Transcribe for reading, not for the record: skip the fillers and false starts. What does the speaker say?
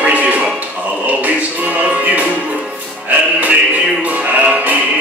I'll always love you and make you happy.